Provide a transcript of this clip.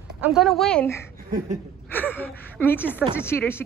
I'm gonna win. Meech is such a cheater. She